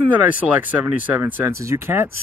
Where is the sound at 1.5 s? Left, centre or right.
Right.